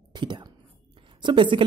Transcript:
theta. So basically.